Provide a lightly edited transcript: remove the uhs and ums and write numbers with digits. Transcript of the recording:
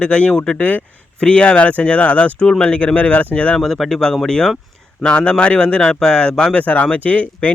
கையும் விட்டுட்டு ஃப்ரீயாக வேலை செஞ்சால் தான், அதாவது ஸ்டூல் மேலே நிற்கிற மாதிரி வேலை செஞ்சால் தான் நம்ம வந்து பட்டி பார்க்க முடியும். நான் அந்த மாதிரி வந்து நான் இப்போ பாம்பே சார் அமைச்சு பெயிண்ட்.